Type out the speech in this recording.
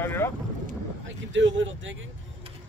It up? I can do a little digging.